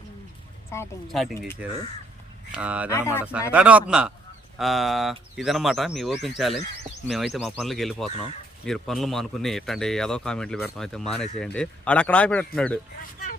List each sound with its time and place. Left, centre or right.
0.7 s speech: centre
2.9 s speech: centre
3.5 s speech: centre
8.1 s speech: centre
8.6 s speech: centre